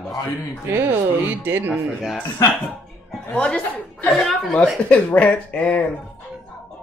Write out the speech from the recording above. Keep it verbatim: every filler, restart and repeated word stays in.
Oh, you didn't even clean up your spoon. Ew, you didn't. I forgot. Well, just cut it off really quick. Mustard is ranch and.